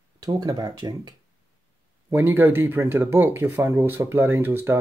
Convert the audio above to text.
Talking about Jink, when you go deeper into the book, you'll find rules for Blood Angels,